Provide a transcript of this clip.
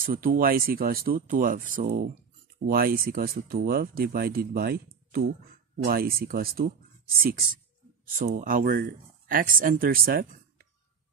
So 2y is equals to 12. So y is equals to 12 divided by 2, y is equals to 6. So our x-intercept